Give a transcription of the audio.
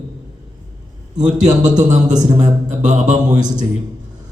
151-ാമത്തെ cinema അബാം movies ചെയ്യും.